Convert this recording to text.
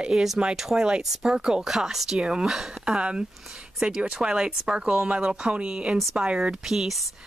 Is my Twilight Sparkle costume. Because I do a Twilight Sparkle, My Little Pony inspired piece.